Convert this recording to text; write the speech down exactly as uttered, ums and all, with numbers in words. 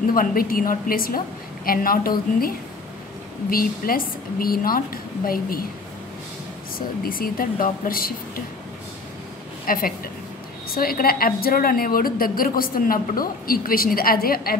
One by tea not ప్లేస్లో N naught అవుతుంది, V plus V naught by V. So this is the Doppler shift effect. So ఇక్కడ observed అనేవాడు దగ్గరకు వస్తున్నప్పుడు equation ఇది. అదే.